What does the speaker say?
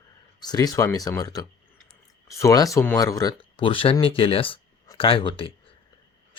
श्री स्वामी समर्थ. 16 सोमवार व्रत पुरुषांनी केल्यास काय होते?